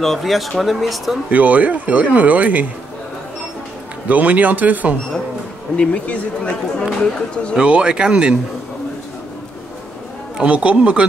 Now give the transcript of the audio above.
Al vrij schoon meestal. Ja. Daar moet je niet aan twijfelen. Ja. En die Mickey ziet er like ook nog leuk uit en zo. Ja, ik ken die. Om we komen, we kunnen.